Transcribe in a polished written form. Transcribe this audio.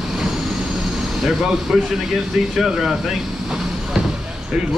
They're both pushing against each other, I think. Who's